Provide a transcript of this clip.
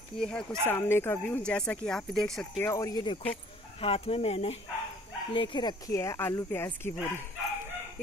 ये है कुछ सामने का व्यू, जैसा कि आप देख सकते हो। और ये देखो हाथ में मैंने लेके रखी है आलू प्याज की बोरी।